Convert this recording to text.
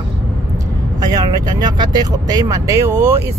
Giờ là cho nhau cái té khổ té mà đeo ít.